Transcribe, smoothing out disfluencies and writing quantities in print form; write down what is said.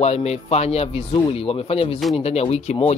Wamefanya vizuri ndani ya wiki moja.